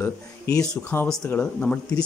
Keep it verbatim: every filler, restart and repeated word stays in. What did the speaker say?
ഈ സുഖാവസ്ഥകൾ നമ്മൾ തിരിച്ച്.